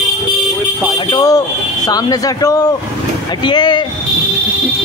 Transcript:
हटो सामने से, हटो, हटिए।